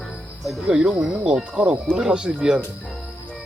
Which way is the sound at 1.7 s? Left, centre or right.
Centre.